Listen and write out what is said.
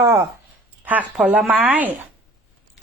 ก็ผักผลไม้